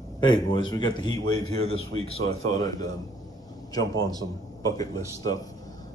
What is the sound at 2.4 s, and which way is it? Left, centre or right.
A man's voice, centre.